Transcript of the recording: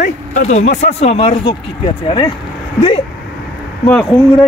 あと、まあ、サスはマルゾッキってやつやね。で、まあ、こんぐらい。